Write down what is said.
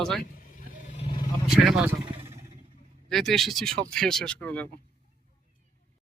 যায়, আমরা সেখানেও যাবো। যেহেতু এসেছি সব থেকে শেষ করে যাবো।